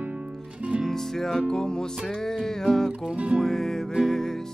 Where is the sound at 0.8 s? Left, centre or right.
Centre.